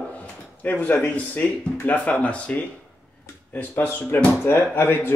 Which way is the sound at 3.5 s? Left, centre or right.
Left.